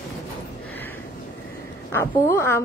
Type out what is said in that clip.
আপু।